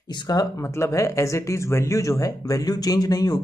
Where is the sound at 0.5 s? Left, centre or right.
Left.